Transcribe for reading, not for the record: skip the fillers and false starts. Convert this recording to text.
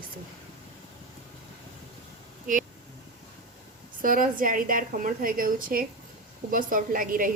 સરસ જાળીદાર ખમણ થઈ ગયું છે, ખૂબ જ સોફ્ટ લાગી રહ્યું.